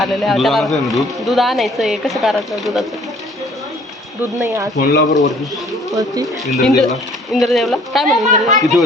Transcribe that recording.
आलेले आहे. दूध आणायचं आहे ना दूध? दूध आणायचंय. कसं करायचं दुधाचं? दूध नाही आज. फोन लाव बरं वरती. वरती. इंद्रदेवला. इंद्रदेवला काय म्हणू इंद्रदेव? किती?